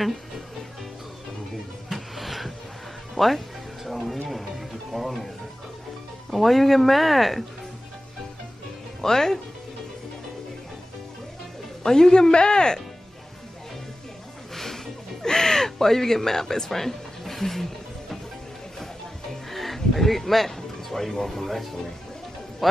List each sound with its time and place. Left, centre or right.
1.9 s music: centre
6.3 s speech: centre
9.0 s speech: centre
11.8 s speech: left
14.5 s music: centre
15.2 s speech: centre
19.5 s speech: centre